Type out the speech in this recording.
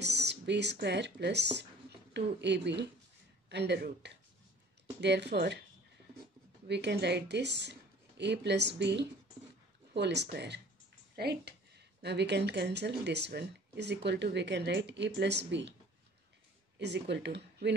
B square plus 2ab under root. Therefore, we can write this a plus b whole square, right? Now we can cancel this one, is equal to, we can write a plus b is equal to, we